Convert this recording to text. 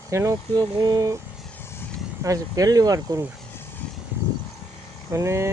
તેનો ઉપયોગ હું આજ પહેલી વાર કરું છું અને.